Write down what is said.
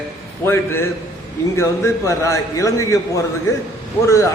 போயிட்டு இங்கே வந்து இப்போ இலங்கைக்கு போகிறதுக்கு ஒரு